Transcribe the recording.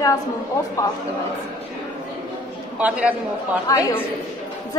Պատերազմում ով պարտվեց։ Պատերազմում ով պարտվեց։ Այո։